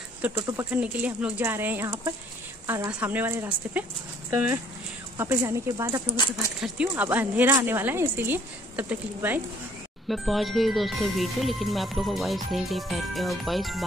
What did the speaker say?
तो टोटो पकड़ने के लिए हम लोग जा रहे हैं यहाँ पर और सामने वाले रास्ते पे। तो मैं वापस जाने के बाद आप लोगों से बात करती हूँ। अब अंधेरा आने वाला है इसीलिए तब तक के लिए बाय। मैं पहुँच गई हूँ दोस्तों वीडियो, लेकिन मैं आप लोगों को वॉइस नहीं दे पा रही, वॉइस।